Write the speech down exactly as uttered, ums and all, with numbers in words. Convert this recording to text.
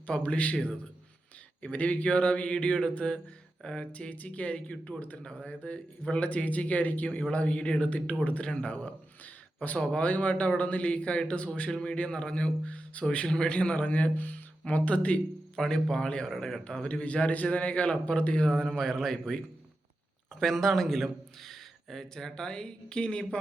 Publish ചെയ്തത്. ഇവർ മിക്കവാറും ആ വീഡിയോ എടുത്ത് ചേച്ചിക്കായിരിക്കും ഇട്ട് കൊടുത്തിട്ടുണ്ടാവുക. അതായത് ഇവളുടെ ചേച്ചിക്കായിരിക്കും ഇവളാ വീഡിയോ എടുത്ത് ഇട്ട് കൊടുത്തിട്ടുണ്ടാവുക. അപ്പോൾ സ്വാഭാവികമായിട്ട് അവിടെ നിന്ന് ലീക്കായിട്ട് സോഷ്യൽ മീഡിയ നിറഞ്ഞു. സോഷ്യൽ മീഡിയ നിറഞ്ഞ് മൊത്തത്തിൽ പണി പാളി അവരുടെ കേട്ടോ. അവർ വിചാരിച്ചതിനേക്കാൾ അപ്പുറത്ത് ഈ സാധനം വൈറലായിപ്പോയി. അപ്പോൾ എന്താണെങ്കിലും ചേട്ടായിക്ക് ഇനിയിപ്പോൾ.